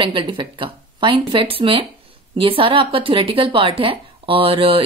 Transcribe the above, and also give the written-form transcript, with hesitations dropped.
Frenkel defect का। Fine. Defects में ये सारा आपका थ्योरेटिकल पार्ट है और।